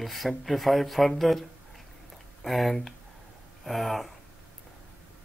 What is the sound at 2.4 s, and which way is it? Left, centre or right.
Speech, centre.